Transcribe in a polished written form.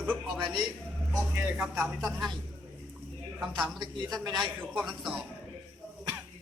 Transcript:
ปึ๊บออกแบบนี้ โอเคคำถามที่ท่านให้ คำถามเมื่อกี้ท่านไม่ได้คือควบทั้งสอง